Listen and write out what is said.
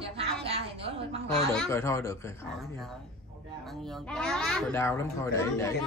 Thôi được rồi, thôi được rồi, khỏi đi. Thôi đau lắm, thôi để.